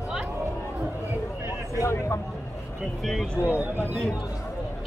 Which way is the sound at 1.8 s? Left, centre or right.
Left.